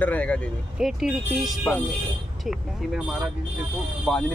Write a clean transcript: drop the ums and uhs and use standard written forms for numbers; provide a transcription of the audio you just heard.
रहेगा दीदी। 80 rupees पर मीटर, ठीक है। इसी में हमारा दीदी देखो बांधनी।